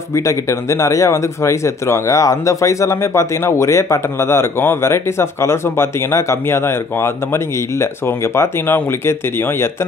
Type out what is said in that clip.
Beta கிட்ட இருந்து நிறையா வந்து ஃப்ரைஸ் எடுத்துருவாங்க. அந்த ஃப்ரைஸ் எல்லாமே பார்த்தீங்கன்னா ஒரே பேட்டர்னில் தான் இருக்கும். வெரைட்டிஸ் ஆஃப் கலர்ஸும் பார்த்தீங்கன்னா கம்மியாக தான் இருக்கும். அந்த மாதிரி இங்கே இல்லை. ஸோ இங்கே பார்த்தீங்கன்னா உங்களுக்கே தெரியும் எத்தனை.